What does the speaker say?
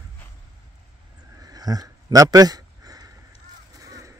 Huh? Nape?